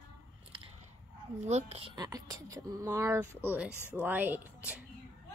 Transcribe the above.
Look at the marvelous light.